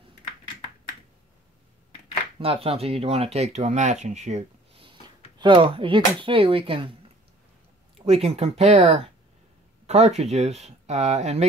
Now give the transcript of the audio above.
Not something you'd want to take to a match and shoot. So, as you can see, we can compare cartridges and make